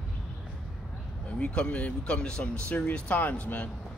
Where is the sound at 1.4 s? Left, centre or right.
Centre.